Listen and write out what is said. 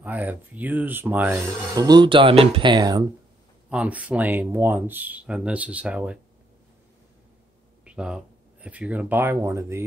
I have used my blue diamond pan on flame once, and this is how it. So if you're going to buy one of these,